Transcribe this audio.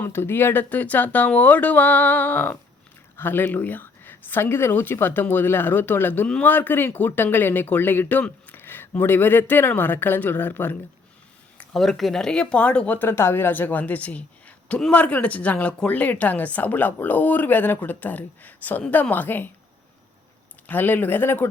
துதியடுத்து சாத்தான் ஓடுவான். ஹல்லேலூயா. சங்கீதம் 119 61 துன்மார்க்கரின் கூட்டங்கள் என்னை கொள்ளையிட்டும் உம்முடைய வேதத்தை நான் மறக்கலன்னு சொல்கிறார் பாருங்க. அவருக்கு நிறைய பாடு உபத்திரம் தாவீது ராஜாவுக்கு வந்துச்சு. துன்மார்க்கர் என்ன செஞ்சாங்களா? கொள்ளையிட்டாங்க. சவுல் அவ்வளோ ஒரு வேதனை கொடுத்தாரு. சொந்த மகன். ஹல்லேலூயா. வேதனை.